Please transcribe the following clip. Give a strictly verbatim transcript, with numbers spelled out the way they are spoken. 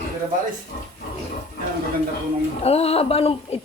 Pero balis. Kaya ang gaganda po nung Ang haba nung.